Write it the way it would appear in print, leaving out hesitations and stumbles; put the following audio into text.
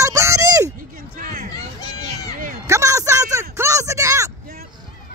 Buddy! He getting tired. Come on, Salter. Close the gap. Yep.